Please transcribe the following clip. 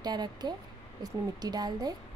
रख के इसमें मिट्टी डाल दें।